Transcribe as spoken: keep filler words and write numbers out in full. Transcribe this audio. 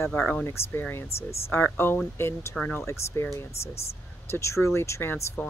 Of our own experiences, our own internal experiences, to truly transform.